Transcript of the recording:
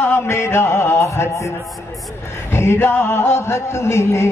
में राहत ही राहत मिले।